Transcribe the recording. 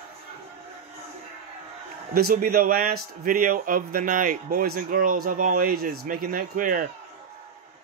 This will be the last video of the night, boys and girls of all ages, making that clear.